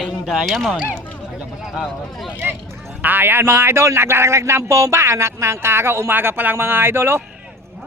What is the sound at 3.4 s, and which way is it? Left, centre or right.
Speech, right.